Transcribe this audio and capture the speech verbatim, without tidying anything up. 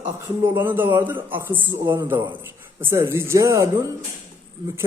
Akıllı olanı da vardır, akılsız olanı da vardır. Mesela ricalun.